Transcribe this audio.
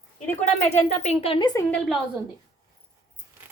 ఇది కూడా magenta pink అండి, సింగిల్ బ్లౌజ్ ఉంది.